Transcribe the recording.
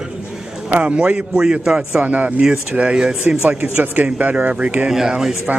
What were your thoughts on Muse today? It seems like he's just getting better every game now. He's